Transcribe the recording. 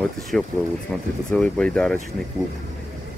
Вот еще плывут, смотри, тут целый байдарочный клуб.